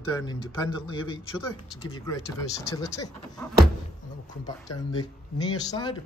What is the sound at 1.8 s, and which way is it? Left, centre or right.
Speech, centre.